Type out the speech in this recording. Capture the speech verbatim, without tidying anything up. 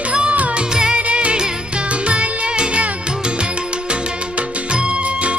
चरण कमल रघुनंदन।